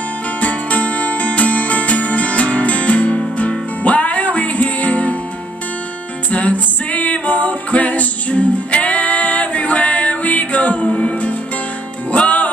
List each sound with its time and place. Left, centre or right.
0.4 s music: left
6.3 s music: left